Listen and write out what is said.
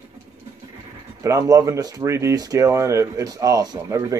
But I'm loving this 3D scaling. It's awesome. Everything.